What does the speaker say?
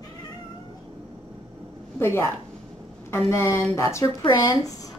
But yeah. And then that's her prints.